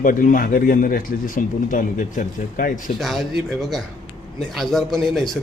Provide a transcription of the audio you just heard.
पाटील माघार घेणार असल्याची संपूर्ण तालुक्यात चर्चा आहे. काय सत्य? शहाजी, हे बघा, नाही, आजारपण हे नैसर्गिक.